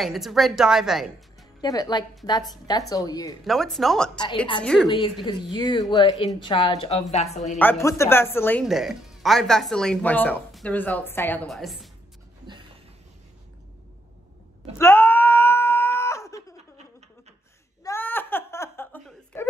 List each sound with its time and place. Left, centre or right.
0.0 s speech: centre
1.6 s speech: centre
3.4 s speech: centre
4.8 s speech: centre
7.5 s speech: centre
14.8 s wail: centre
17.8 s a sound: centre